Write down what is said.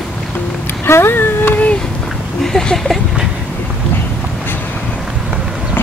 Hi!